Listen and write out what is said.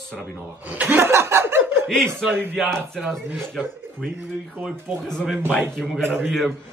Срби Новаков. И sad Indijanac se razmišlja, koji mi vika ovaj pokaza me majke mu ga nabijem.